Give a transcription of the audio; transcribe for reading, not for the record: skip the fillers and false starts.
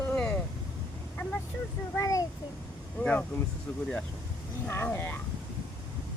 আমার শ্বশুর বাড়াইছে। যাও, তুমি সুসু করে আসো।